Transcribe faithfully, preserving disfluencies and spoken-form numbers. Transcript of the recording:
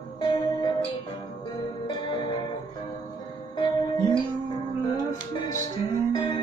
You left me standing.